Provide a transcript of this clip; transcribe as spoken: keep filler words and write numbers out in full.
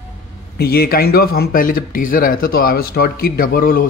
ये kind of हम पहले जब टीजर आया था तो I was thought कि डबल रोल हो।